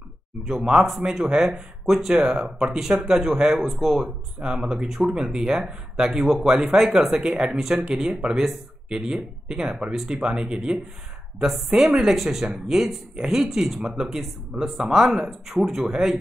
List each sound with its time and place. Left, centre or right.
1.0 s speech: centre